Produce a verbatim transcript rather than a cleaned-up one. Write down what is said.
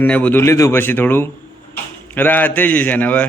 ને બધું લીધું, પછી થોડું રાહત થઈ જશે ને હવે.